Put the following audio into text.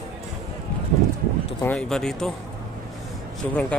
Ito pa nga iba dito. Sobrang